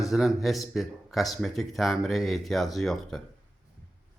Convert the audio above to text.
Mənzilin heç bir kosmetik təmirə ehtiyacı yoxdur.